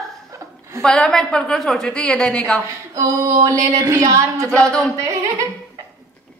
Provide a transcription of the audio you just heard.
पहले मैं एक पल को सोच रही थी ये लेने का। ओ ले लेती यार, चुप रहो तुम।